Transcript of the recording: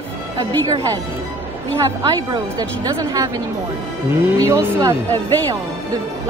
A bigger head. We have eyebrows that she doesn't have anymore. We also have a veil,